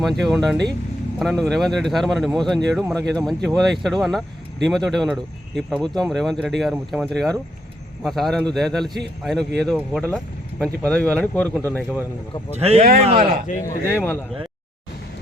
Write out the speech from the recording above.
మంచిగా ఉండండి, మనను రేవంత్ రెడ్డి సార్ మనల్ని మోసం చేయడు, మనకు ఏదో మంచి హోదా ఇస్తాడు అన్న ధీమతోటే ఉన్నాడు. ఈ ప్రభుత్వం రేవంత్ రెడ్డి గారు ముఖ్యమంత్రి గారు మా సార్ అందు దయతలిచి ఆయనకు ఏదో ఒక హోటల్ మంచి పదవి ఇవ్వాలని కోరుకుంటున్నాయి. జై మాల. జై మాల.